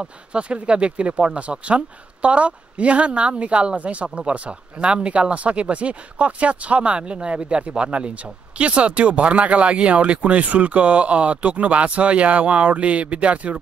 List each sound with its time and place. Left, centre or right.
0.3 s speech: right